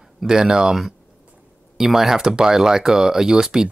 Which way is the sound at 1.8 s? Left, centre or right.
Centre.